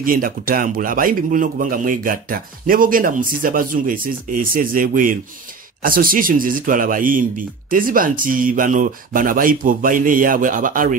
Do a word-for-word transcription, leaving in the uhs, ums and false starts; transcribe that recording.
Genda kutambula. Abayimbi mulina okuba nga mwegatta. Ne bogenda mu nsi z'abazungu, ensi ez'ebweru, associations ezitwala abayimbi teziba nti bano bano aba hip hop balina eyaabwe, aba.